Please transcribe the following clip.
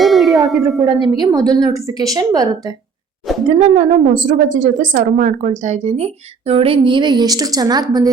Video ಹಾಕಿದ್ರು ಕೂಡ ನಿಮಗೆ ಮೊದಲು ನೋಟಿಫಿಕೇಶನ್ ಬರುತ್ತೆ. ಇದನ್ನ ನಾನು ಮೊಸರು ಬಜ್ಜಿ ಜೊತೆ ಸರ್ವ್ ಮಾಡ್ಕೊಳ್ತಾ ಇದ್ದೀನಿ. ನೋಡಿ, ನೀವೇ ಎಷ್ಟು ಚೆನ್ನಾಗಿ ಬಂದಿದೆ.